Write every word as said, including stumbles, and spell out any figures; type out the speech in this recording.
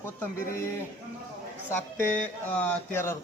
कोथिंबिरी सात ते अं, तेरा रुपये.